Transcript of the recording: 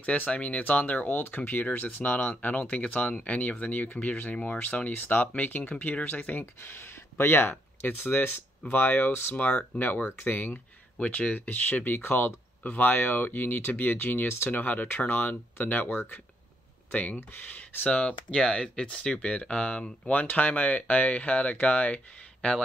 This, I mean, it's on their old computers. It's not on, I don't think it's on any of the new computers anymore. Sony stopped making computers, I think. But yeah, it's this Vaio Smart Network thing, which is, it should be called Vaio, you need to be a genius to know how to turn on the network thing. So yeah, it's stupid. One time I had a guy at